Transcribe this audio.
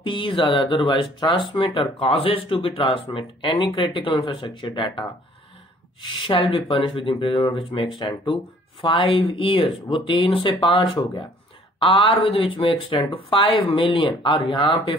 Or otherwise transmit or causes to be transmit any critical infrastructure data shall be punished with imprisonment which may extend to 5 years। वो 3 से 5 हो गया। Or with which may extend to 5 million, और यहाँ पे।